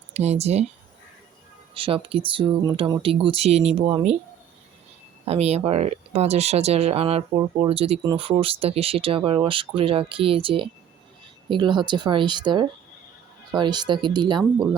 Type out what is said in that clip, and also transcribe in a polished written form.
এই যে সব কিছু মোটামুটি গুছিয়ে নিব আমি। আমি আবার বাজার সাজার আনার পর পর যদি কোনো ফ্রুটস থাকে সেটা আবার ওয়াশ করে রাখি। এই যে এগুলো হচ্ছে ফারিস্তাকে দিলাম, বললাম।